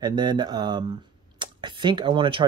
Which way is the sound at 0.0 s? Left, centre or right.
Centre.